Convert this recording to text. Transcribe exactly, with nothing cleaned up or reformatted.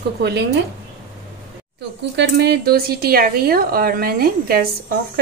को खोलेंगे। तो कुकर में दो सीटी आ गई है और मैंने गैस ऑफ कर।